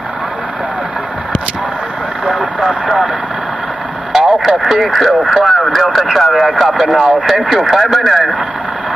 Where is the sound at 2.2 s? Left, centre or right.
Centre.